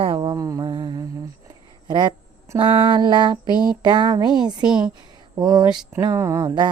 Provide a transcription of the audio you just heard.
రత్నాల పీట వేసి ఉష్ణోదకము.